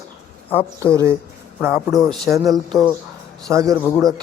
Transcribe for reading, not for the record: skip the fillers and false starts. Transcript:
આપતો રહે. પણ આપણો ચેનલ તો સાગર ભગુડા.